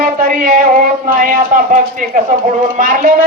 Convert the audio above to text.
तरी हे होत नाही. आता बघ ते कसं बुडवून मारलं.